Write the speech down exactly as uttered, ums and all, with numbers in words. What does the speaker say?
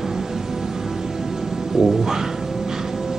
Oo.